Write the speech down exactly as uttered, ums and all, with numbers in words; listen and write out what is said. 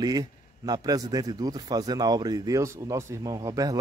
Ali na Presidente Dutra, fazendo a obra de Deus, o nosso irmão Roberlan.